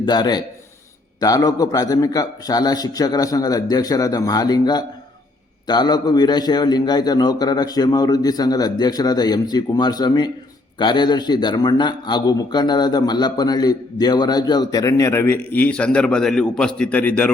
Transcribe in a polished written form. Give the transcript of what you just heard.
ಇದ್ದಾರೆ. ತಾಲೂಕು ಪ್ರಾಥಮಿಕ ಶಾಲಾ ಶಿಕ್ಷಕರ ಸಂಘದ ಅಧ್ಯಕ್ಷರಾದ ಮಹಾಲಿಂಗ, ತಾಲೂಕು ವೀರಶೈವ ಲಿಂಗಾಯತ ನೌಕರರ ಕ್ಷೇಮಾಭಿವೃದ್ಧಿ ಸಂಘದ ಅಧ್ಯಕ್ಷರಾದ MC Kumaraswamy, ಕಾರ್ಯದರ್ಶಿ ಧರ್ಮಣ್ಣ ಹಾಗೂ ಮುಖಂಡರಾದ ಮಲ್ಲಪ್ಪನಹಳ್ಳಿ ದೇವರಾಜು ಹಾಗೂ ತೆರಣ್ಯ ರವಿ ಈ ಸಂದರ್ಭದಲ್ಲಿ ಉಪಸ್ಥಿತರಿದ್ದರು.